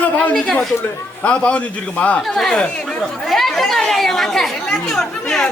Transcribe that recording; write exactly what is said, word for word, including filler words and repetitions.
பாவம் செஞ்சிருக்கோமா சொல்லு? நாங்க பாவம் செஞ்சிருக்கோமா? கேட்டு பாருங்க என் வாக்க.